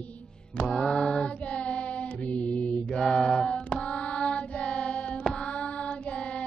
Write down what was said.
మా రి గ. మా గ మా గ.